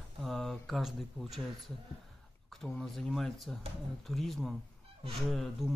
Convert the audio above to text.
Каждый, получается, кто у нас занимается туризмом, уже думает.